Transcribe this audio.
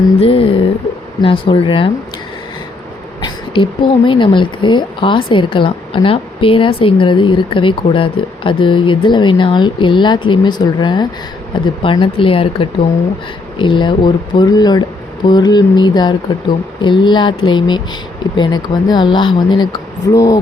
வந்து நான் சொல்கிறேன், எப்போவுமே நம்மளுக்கு ஆசை இருக்கலாம், ஆனால் பேராசைங்கிறது இருக்கவே கூடாது. அது எதில் வேணாலும் எல்லாத்துலேயுமே சொல்கிறேன். அது பணத்துலையா இருக்கட்டும், இல்லை ஒரு பொருள் மீதாக இருக்கட்டும், எல்லாத்துலேயுமே. இப்போ எனக்கு வந்து அல்லாஹ் வந்து எனக்கு அவ்வளோ.